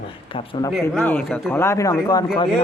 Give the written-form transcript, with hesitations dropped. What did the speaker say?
ครับ สำหรับคลิปนี้ก็ขอลาพี่น้องไปก่อน ขอให้พี่น้อง